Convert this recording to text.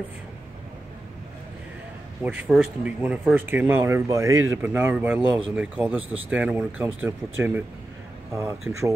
Which when it first came out, everybody hated it, but now everybody loves it. And they call this the standard when it comes to infotainment control.